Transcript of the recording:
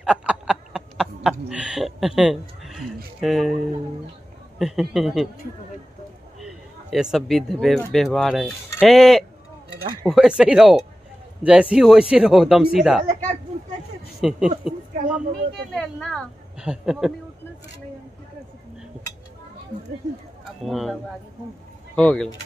ये सब विध व्यवहार है। हे वैसे ही रहो, जैसी हो वैसे रहो, एकदम सीधा। मम्मी के लेल ना, मम्मी उठ ना सकले, हम की कर सकले। हाँ, हो गेल।